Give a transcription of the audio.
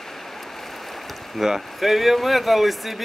Да. Heavy metal из тебе.